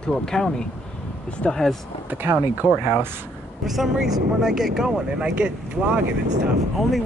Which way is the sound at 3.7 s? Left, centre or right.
Centre.